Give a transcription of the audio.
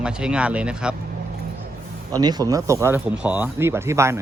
มาใช้งานเลยนะครับ ตอนนี้ฝนก็ตกแล้วแต่ผมขอรีบอธิบายหน่อย